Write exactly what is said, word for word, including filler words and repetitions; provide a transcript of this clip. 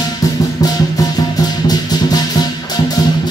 (no speech)